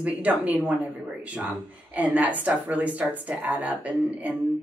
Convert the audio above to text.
But you don't need one everywhere you shop. And that stuff really starts to add up, and